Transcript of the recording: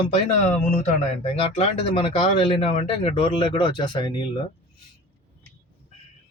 పైన మునుగుతున్నాయంట. ఇంకా అట్లాంటిది మన కారు వెళ్ళినామంటే ఇంకా డోర్లో కూడా వచ్చేస్తాయి నీళ్ళు.